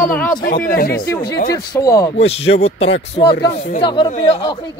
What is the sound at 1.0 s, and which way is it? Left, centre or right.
Speech, centre.